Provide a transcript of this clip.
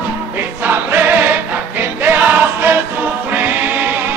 Esa reja que te hace sufrir.